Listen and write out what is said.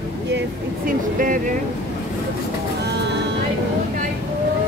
Yes, it seems better.